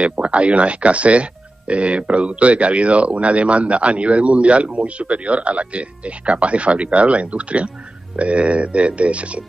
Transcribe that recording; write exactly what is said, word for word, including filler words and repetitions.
Pues hay una escasez eh, producto de que ha habido una demanda a nivel mundial muy superior a la que es capaz de fabricar la industria eh, de, de ese sector.